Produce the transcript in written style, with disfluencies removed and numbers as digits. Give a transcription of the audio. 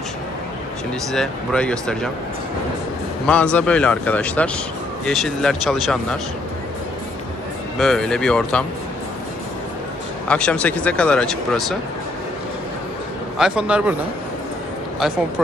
Şimdi size burayı göstereceğim. Mağaza böyle arkadaşlar. Yeşiller çalışanlar. Böyle bir ortam. Akşam 8'e kadar açık burası. iPhone'lar burada. iPhone Pro.